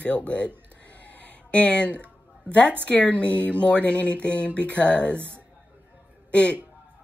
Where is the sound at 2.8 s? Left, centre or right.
Left.